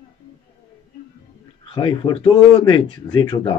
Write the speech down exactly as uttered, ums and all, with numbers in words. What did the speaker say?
Хай фортунить, зичу.